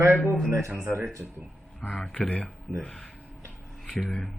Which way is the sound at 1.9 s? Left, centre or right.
Left.